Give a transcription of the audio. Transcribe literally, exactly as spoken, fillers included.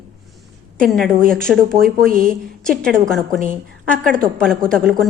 తిన్నడు యక్షుడు పోయిపోయి చిట్టడవు కనుక్కుని అక్కడ తుప్పలకు తగులుకుని.